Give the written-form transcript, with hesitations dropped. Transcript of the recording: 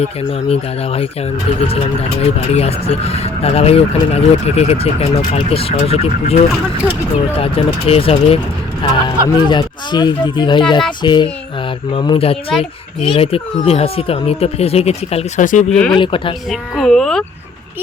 কেন আমি দাদাভাইকে আনতে গেছিলাম, দাদাভাই বাড়ি আসছে। দাদাভাই ওখানে নাচবে ঠেকে গেছে, কেন কালকে সরস্বতী পুজো, তো তার জন্য ফ্রেশ হবে। আর আমি যাচ্ছি, দিদিভাই যাচ্ছে আর মামু যাচ্ছে। দিদিভাই তো খুবই হাসি, তো আমি তো ফ্রেশ হয়ে গেছি, কালকে সরস্বতী পুজো বলে কথা।